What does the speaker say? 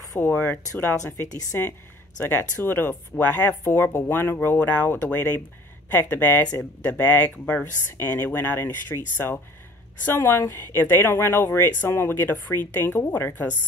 For $2.50. So I got two of the, well, I have four, but one rolled out. The way they packed the bags, the bag burst and it went out in the street. So someone, if they don't run over it, someone will get a free thing of water, because